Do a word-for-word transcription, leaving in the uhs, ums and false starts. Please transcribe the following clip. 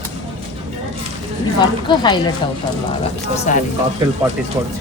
ఇది work highlight అవుతుంది బాగా sorry. Cocktail parties కూడా.